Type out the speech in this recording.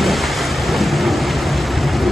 (no speech)